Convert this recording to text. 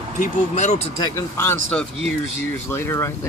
People metal detecting, find stuff years, years later right there.